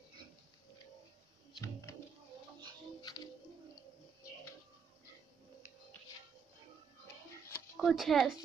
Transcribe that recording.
कुछ ऐसे।